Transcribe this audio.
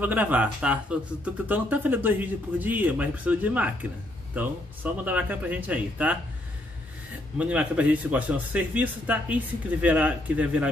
Vou gravar, tá? Tô tentando até fazer 2 vídeos por dia, mas preciso de máquina. Então, só mandar máquina pra gente aí, tá? Mande máquina pra gente se gosta do nosso serviço, tá? E se quiser virar